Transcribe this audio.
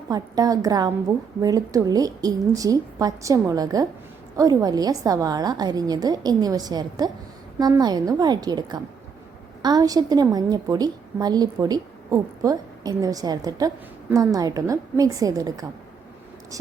പട്ട, ഗ്രാമ്പു, വെളുത്തുള്ളി, ഇഞ്ചി, പച്ചമുളക്, ഒരു വലിയ സവാള അരിഞ്ഞത് എന്നിവ ചേർത്ത് നന്നായൊന്ന് വഴറ്റിയെടുക്കാം. ആവശ്യത്തിന് മഞ്ഞൾപ്പൊടി, മല്ലിപ്പൊടി, ഉപ്പ് എന്നിവ ചേർത്തിട്ട് നന്നായിട്ടൊന്ന് മിക്സ് ചെയ്തെടുക്കാം.